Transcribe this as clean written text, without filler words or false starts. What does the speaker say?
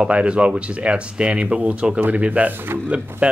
Top 8 as well, which is outstanding. But we'll talk a little bit about